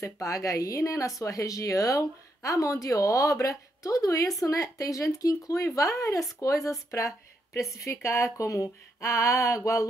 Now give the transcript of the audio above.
Paga aí, né, na sua região, a mão de obra, tudo isso, né? Tem gente que inclui várias coisas para precificar, como a água, a